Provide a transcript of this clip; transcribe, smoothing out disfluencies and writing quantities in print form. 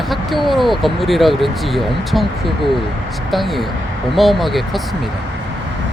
학교 건물이라 그런지 엄청 크고 식당이 어마어마하게 컸습니다.